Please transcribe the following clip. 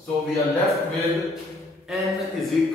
So we are left with n is equal.